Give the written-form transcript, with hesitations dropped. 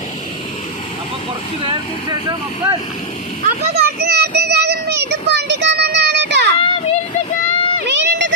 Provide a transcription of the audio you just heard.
അപ്പൊ കുറച്ച് നേരത്തിന് ശേഷം അപ്പൊ കുറച്ച് നേരത്തിന് ശേഷം ഇത് പൊന്തിക്കാൻ വന്നതാണ് കേട്ടോ. മീനുണ്ട്.